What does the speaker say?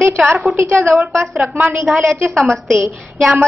4 कोटीच्या जवळपास रकमा निघाल्याचे समजते. यामध्ये.